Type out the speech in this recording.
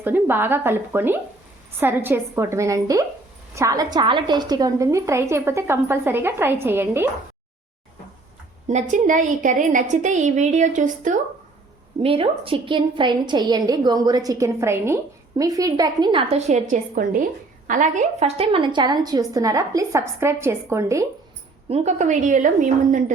బాగా కలుపుకొని సర్వ్ చేసుకోవటమేనండి. చాలా చాలా టేస్టీగా ఉంటుంది. ట్రై చేయకపోతే కంపల్సరీగా ట్రై చేయండి. నచ్చిందా ఈ కర్రీ? నచ్చితే ఈ వీడియో చూస్తూ మీరు చికెన్ ఫ్రైని చెయ్యండి, గోంగూర చికెన్ ఫ్రైని. మీ ఫీడ్బ్యాక్ని నాతో షేర్ చేసుకోండి. అలాగే ఫస్ట్ టైం మన ఛానల్ చూస్తున్నారా, ప్లీజ్ సబ్స్క్రైబ్ చేసుకోండి. ఇంకొక వీడియోలో మీ ముందుంటుంది.